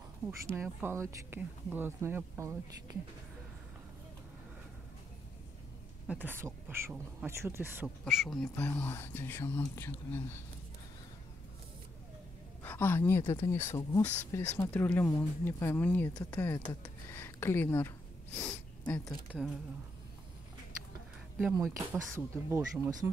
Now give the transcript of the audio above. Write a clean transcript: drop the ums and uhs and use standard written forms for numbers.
Ушные палочки, глазные палочки. Это сок пошел. А что ты сок пошел, не пойму. Это еще мультик, блин. А, нет, это не сок. Господи, смотрю, лимон. Не пойму. Нет, это этот клинер. Этот для мойки посуды. Боже мой, смотри.